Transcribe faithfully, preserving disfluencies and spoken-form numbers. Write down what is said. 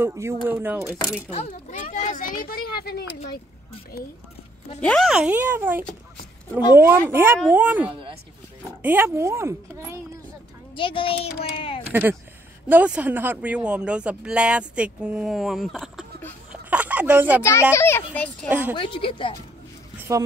You will know it's wiggly. Oh, wait, guys, anybody have any like bait? Yeah, he have like worm. He have worm. He have worm. Can I use a tiny jiggly worm? Those are not real worm. Those are plastic worm. Those are It's actually a fish tail. Where'd you get that? From.